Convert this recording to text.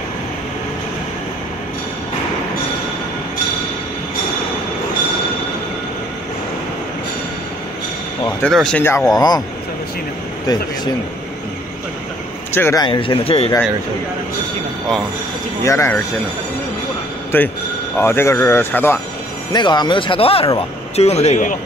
哇，这都是新家伙哈。这是新的。对，新的。这个站也是新的，这一站也是新的。啊，一站也是新的。对，啊，这个是拆断，那个好像没有拆断是吧？就用的这个。